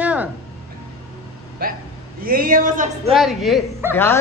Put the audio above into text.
यही है वो शख्स। यार ये ध्यान।